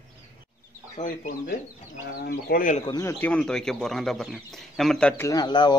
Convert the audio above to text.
So இப்போ வந்து நம்ம கோழிகளுக்கு வந்து இந்த தீவனத்தை வைக்க போகிறோம். இந்த பாருங்க, நம்ம தட்டில் நல்லா.